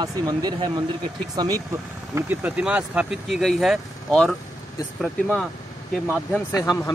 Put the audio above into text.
मंदिर है, मंदिर के ठीक समीप उनकी प्रतिमा स्थापित की गई है और इस प्रतिमा के माध्यम से हम।